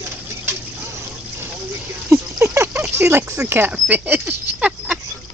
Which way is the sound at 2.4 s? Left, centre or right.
Right.